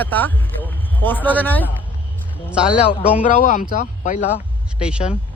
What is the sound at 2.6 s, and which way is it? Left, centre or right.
Speech, centre.